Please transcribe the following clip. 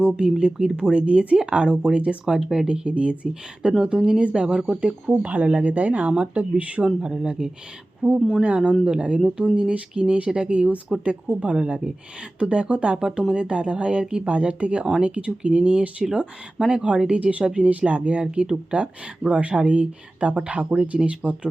ভিম liquid ভরে দিয়েছি আর ওপরে যে স্কচ ব্রাইট রেখে দিয়েছি। তো নতুন জিনিস ব্যবহার করতে খুব ভালো লাগে, তাই না? আমার তো ভীষণ ভালো লাগে, খুব মনে আনন্দ লাগে নতুন জিনিস কিনে সেটাকে ইউজ করতে খুব ভালো লাগে। তো দেখো তারপর তোমাদের দাদাভাই আর কি বাজার থেকে অনেক কিছু কিনে নিয়ে এসেছিলো, মানে ঘরেরই যেসব জিনিস লাগে আর কি, টুকটাক গ্রসারি, তারপর ঠাকুরের জিনিসপত্র।